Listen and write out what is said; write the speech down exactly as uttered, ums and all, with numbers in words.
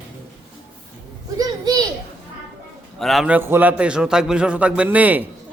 হুজুর জি। আর আপনার খোলাতে সব থাকবেন, সব থাকবেন নি?